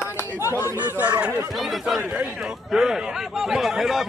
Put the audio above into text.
He's coming to your side right here. It's coming to 30. There you go. Good. Come on, head off.